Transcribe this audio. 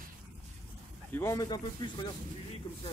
Tu vas en mettre un peu plus, regarde, c'est du riz comme ça.